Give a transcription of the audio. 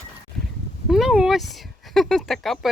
Ну ось, така.